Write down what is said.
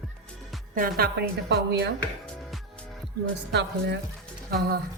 तर आता आपण इथं पाहूया मस्त आपलं.